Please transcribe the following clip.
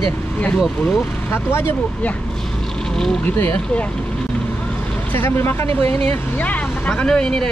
Ini 20, satu aja, Bu. Iya. Oh, gitu ya. Iya. Saya sambil makan nih, Bu, yang ini ya. Iya, makan. Makan dulu yang ini deh.